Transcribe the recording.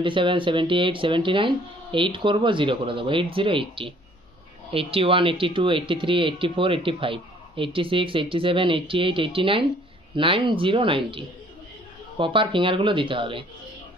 77, 78, 79, 8 করবো, 0 করে দেবো, 80 80, 81, 82, 83, 84, 85, 86, 87, 88, 89, 90, 90। প্রপার ফিঙ্গারগুলো দিতে হবে।